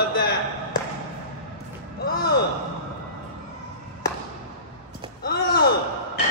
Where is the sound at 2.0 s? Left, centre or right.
Left.